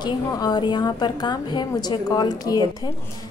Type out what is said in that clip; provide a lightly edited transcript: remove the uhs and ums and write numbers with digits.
हूँ और यहाँ पर काम है, मुझे कॉल किए थे।